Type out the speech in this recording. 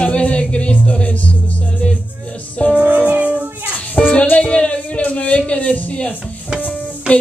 Través de Cristo Jesús. Aleluya, santo. Yo leí en la Biblia una vez que decía que